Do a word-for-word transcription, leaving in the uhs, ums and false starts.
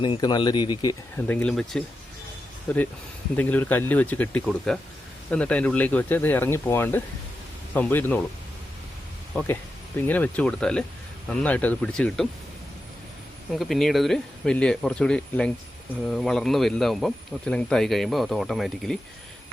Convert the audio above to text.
നിങ്ങൾക്ക് നല്ല രീതിക്ക് എന്തെങ്കിലും വെച്ച് ഒരു എന്തെങ്കിലും ഒരു കല്ല് വെച്ച് കെട്ടിക്കൊടുക്കുക. എന്നിട്ട് അതിന്റെ ഉള്ളിലേക്ക് വെച്ച് അത് ഇറങ്ങി പോകാണ്ട് സംഭവം ഇരുന്നോളും. ഓക്കെ, അപ്പോൾ ഇങ്ങനെ വെച്ച് കൊടുത്താൽ നന്നായിട്ടത് പിടിച്ച് കിട്ടും. നമുക്ക് പിന്നീട് അതൊരു വലിയ കുറച്ചുകൂടി ലെങ്ത് വളർന്ന് വലുതാകുമ്പം, കുറച്ച് ലെങ്ത് ആയി കഴിയുമ്പോൾ അത് ഓട്ടോമാറ്റിക്കലി.